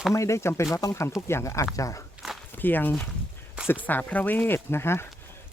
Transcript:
ก็ไม่ได้จำเป็นว่าต้องทำทุกอย่างก็อาจจะ เพียง ศึกษาพระเวทนะฮะ